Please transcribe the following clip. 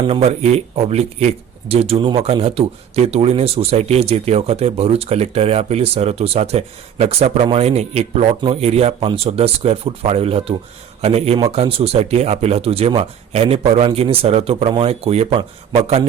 number A/1 જે જૂનું મકાન હતું તે તોડીને સોસાયટીએ જે તે વખતે ભરૂચ કલેક્ટરે આપેલી શરતો સાથે નકશા પ્રમાણેની એક પ્લોટનો area 510 square foot ફાળવેલ હતું અને એ મકાન સોસાયટીએ આપેલ હતું, જેમાં એને પરવાનગીની શરતો પ્રમાણે કોઈએ પણ મકાનની